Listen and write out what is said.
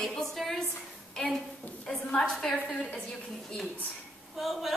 Maplesters and as much fair food as you can eat. Well, what